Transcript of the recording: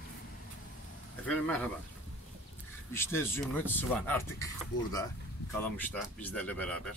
Efendim merhaba. İşte Zümrüt Swan artık burada Kalamış'ta bizlerle beraber.